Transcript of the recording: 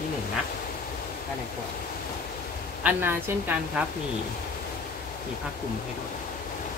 ที่หนึ่งนะ ผ้าในกล่อง อันนาเช่นกันครับมีผ้าคลุมให้ด้วย